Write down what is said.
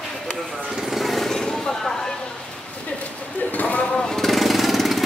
Ito naman. Pagkain.